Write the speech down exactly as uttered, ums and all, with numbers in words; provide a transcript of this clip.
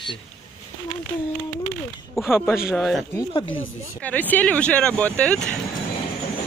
Мам, ты меня любишь? Обожаю. Так, не подлизывайся. Карусели уже работают.